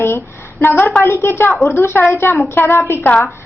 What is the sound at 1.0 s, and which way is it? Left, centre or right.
A woman's voice, left.